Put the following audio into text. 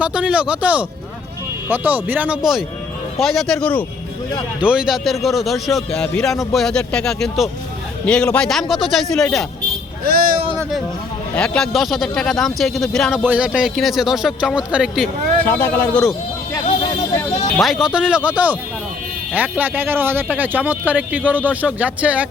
কত নিল? কত কত? 92। কয় দাঁতের গরু? দুই দাঁতের গরু। দর্শক, 92,000 টাকা কিন্তু নিয়ে গেল। ভাই, দাম কত চাইছিল এটা? 1,10,000 টাকা দাম চেয়ে কিন্তু 92,000 টাকা কিনেছে। দর্শক, চমৎকার একটি সাদা কালার গরু। ভাই, কত নিল? কত? 1,11,000 টাকায় চমৎকার একটি গরু দর্শক যাচ্ছে।